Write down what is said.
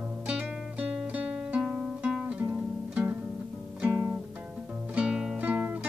(no speech)